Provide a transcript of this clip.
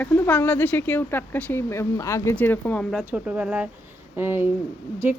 এখন তো বাংলাদেশে কেউ টাটকা সেই আগে যেরকম আমরা ছোটোবেলায় যে।